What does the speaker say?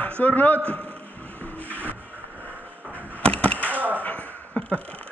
Surnut.